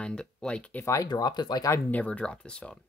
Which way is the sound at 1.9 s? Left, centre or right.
Left.